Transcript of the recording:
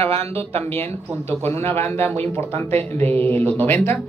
Grabando también junto con una banda muy importante de los 90.